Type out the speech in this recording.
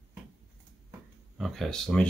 Okay, so let me